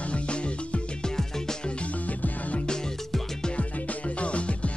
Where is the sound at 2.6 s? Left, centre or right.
Centre.